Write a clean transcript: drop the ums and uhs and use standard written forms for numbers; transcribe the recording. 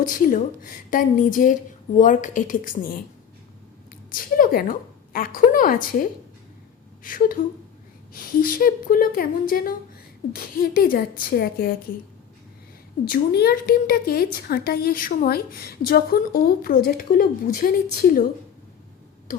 ছিল তার নিজের ওয়ার্ক এথিক্স নিয়ে। ছিল কেন, এখনও আছে, শুধু হিসেবগুলো কেমন যেন ঘেঁটে যাচ্ছে একে একে। জুনিয়র টিমটাকে ছাঁটাইয়ের সময় যখন ও প্রজেক্টগুলো বুঝে নিচ্ছিল,